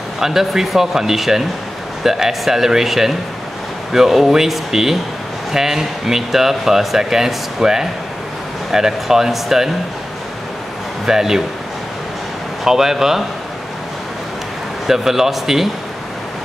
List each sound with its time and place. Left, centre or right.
0.2 s speech: centre
11.1 s speech: centre
12.6 s speech: centre
14.9 s speech: centre